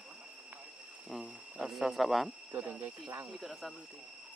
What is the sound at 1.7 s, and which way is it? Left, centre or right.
Speech, centre.